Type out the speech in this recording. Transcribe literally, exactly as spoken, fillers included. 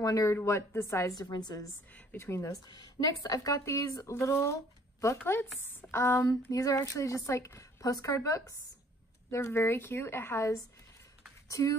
Wondered what the size difference is between those. Next, I've got these little booklets. Um, these are actually just like postcard books. They're very cute. It has two